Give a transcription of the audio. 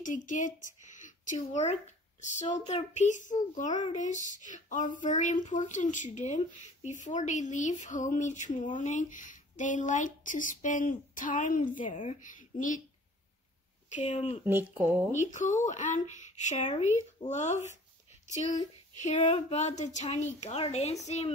To get to work, so their peaceful gardens are very important to them. Before they leave home each morning, they like to spend time there. Nico and Sherry love to hear about the tiny gardens they